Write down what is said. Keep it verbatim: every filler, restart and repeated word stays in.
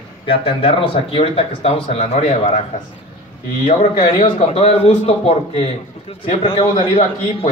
De atendernos aquí ahorita que estamos en la Noria de Barajas. Y yo creo que venimos con todo el gusto porque siempre que hemos venido aquí, pues.